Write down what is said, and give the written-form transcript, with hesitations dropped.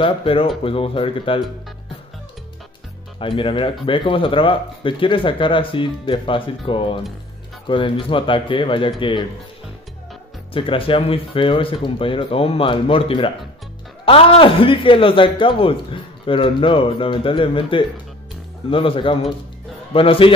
Pero pues vamos a ver qué tal. Ay, mira, mira, ve cómo se atraba. Te quiere sacar así de fácil con el mismo ataque. Vaya que se crashea muy feo ese compañero. Toma, el Morty, mira. ¡Ah! Dije, lo sacamos. Pero no, lamentablemente no lo sacamos. Bueno, sí,